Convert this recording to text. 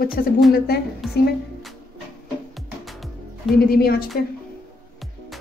अच्छे से भून लेते हैं इसी में धीमी धीमी आंच पे।